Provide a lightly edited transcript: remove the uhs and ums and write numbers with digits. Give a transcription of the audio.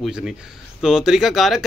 पूछनी। तो तरीकाकार है।